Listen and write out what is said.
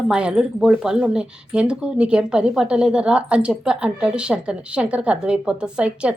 మా అల్లుడికి బోల్డు పనులు ఉన్నాయి, ఎందుకు నీకేం పని పట్టలేదా రా అని చెప్పి అంటాడు శంకర్ని. శంకర్కి అర్థమైపోతుంది, సైక్.